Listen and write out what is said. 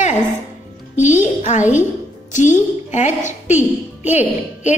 S E I G H T, 8.